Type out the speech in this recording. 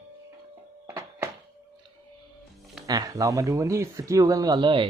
อ่ะ เรามาดูกันที่ skill กันก่อนเลย